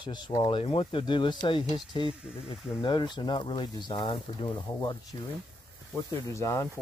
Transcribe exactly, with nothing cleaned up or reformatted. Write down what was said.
Just swallow it. And what they'll do, let's say his teeth, if you'll notice, they're not really designed for doing a whole lot of chewing. What they're designed for.